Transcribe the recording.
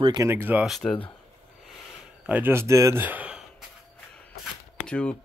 Freaking exhausted. I just did two